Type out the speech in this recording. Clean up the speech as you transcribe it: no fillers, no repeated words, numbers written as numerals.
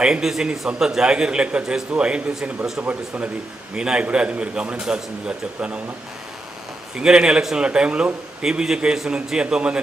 ఐఎన్టీయూసీని సొంత జాగీర్ లెక్క చేస్తూ ఐఎన్టీయూసీని భ్రష్టు పట్టిస్తున్నది మీ నాయకుడే. అది మీరు గమనించాల్సిందిగా చెప్తాను ఉన్నా. సింగరేణి ఎలక్షన్ల టైంలో టీబీజీకేఎస్ నుంచి ఎంతోమంది.